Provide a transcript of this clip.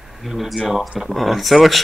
Левое дело в такой Целых.